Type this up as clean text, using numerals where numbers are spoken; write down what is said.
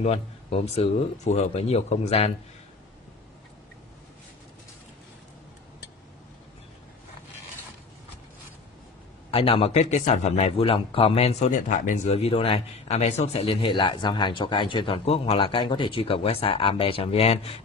Luôn, gốm sứ phù hợp với nhiều không gian. Anh nào mà kết cái sản phẩm này vui lòng comment số điện thoại bên dưới video này, Ambe Shop sẽ liên hệ lại giao hàng cho các anh trên toàn quốc, hoặc là các anh có thể truy cập website ambe.vn.